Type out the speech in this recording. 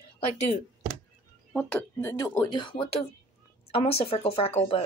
Like, dude, what the, I almost said frickle frackle, but.